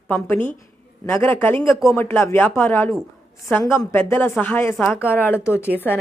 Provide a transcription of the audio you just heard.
పంపిణీ నగర కళింగ కోమట్ల వ్యాపారాలు సంఘం పెద్దల సహాయ సహకారాలతో చేశానని.